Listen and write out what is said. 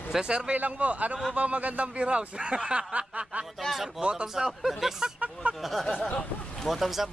Sa survey lang po, ano po ba magandang beer house? Bottoms up, Bottoms up. The best. Bottoms up.